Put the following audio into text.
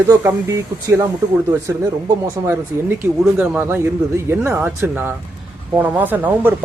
ஏதோ கம்பி குச்சியெல்லாம் முட்டு கொடுத்து வச்சிருந்தேன். ரொம்ப மோசமாக இருந்துச்சு. என்னைக்கு விழுங்குற மாதிரி தான் இருந்தது. என்ன ஆச்சுன்னா, போன மாதம் நவம்பர்.